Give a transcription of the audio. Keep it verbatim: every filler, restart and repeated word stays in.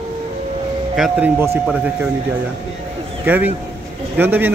Catherine, vos sí pareces que venís de allá. Kevin, ¿de dónde viene?